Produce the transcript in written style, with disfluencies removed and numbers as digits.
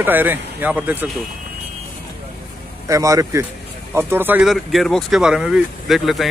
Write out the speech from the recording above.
Tyre हैं यहाँ पर देख सकते हो MRF के। अब थोड़ा सा इधर गियर बॉक्स के बारे में भी देख लेते हैं।